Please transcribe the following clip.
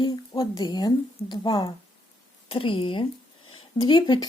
1, 2, 3, дві петлі.